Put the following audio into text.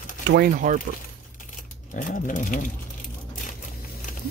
Dwayne Harper. Yeah, I know him.